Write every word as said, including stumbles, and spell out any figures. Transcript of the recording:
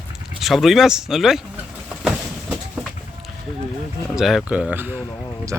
সব রুই মাছ নইল ভাই। যাই হোক।